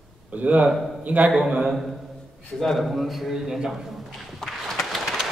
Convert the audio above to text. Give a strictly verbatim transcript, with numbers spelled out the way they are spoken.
我觉得应该给我们实在的工程师一点掌声。